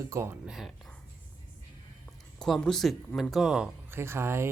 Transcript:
ก่อนนะฮะ ความรู้สึกมันก็คล้ายๆ